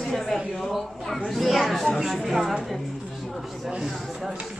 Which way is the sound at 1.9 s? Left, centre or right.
Centre.